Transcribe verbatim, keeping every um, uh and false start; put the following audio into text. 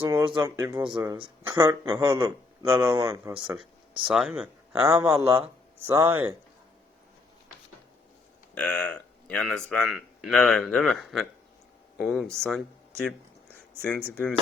Olursam imposter. Korkma oğlum. Lalaman kasır. Sahi mi? Ha valla. Sahi. Ee, yalnız ben nereyim değil mi? Oğlum sanki senin tipin.